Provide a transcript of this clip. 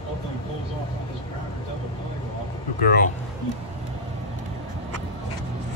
Good girl.